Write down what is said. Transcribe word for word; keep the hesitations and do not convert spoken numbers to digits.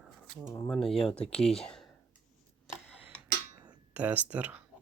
У мене є отакий тестер.